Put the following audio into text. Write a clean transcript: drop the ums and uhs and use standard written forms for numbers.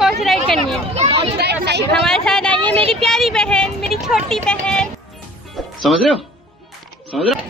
कौन सी राइड करनी है? हमारे साथ आई है मेरी प्यारी बहन, मेरी छोटी बहन। समझ रहे हो? समझ रहे हो?